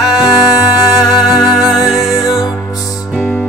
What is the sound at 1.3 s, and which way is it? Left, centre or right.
Music, centre.